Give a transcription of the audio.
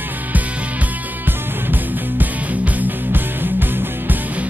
(no speech)